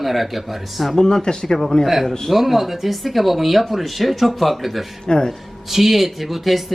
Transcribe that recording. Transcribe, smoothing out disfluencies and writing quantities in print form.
Yaparız. Ha, bundan testi kebabını yapıyoruz. Evet, normalde testi kebabın yapılışı çok farklıdır. Evet. Çiğ eti bu testi.